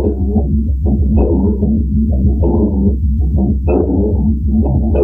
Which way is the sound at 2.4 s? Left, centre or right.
Centre.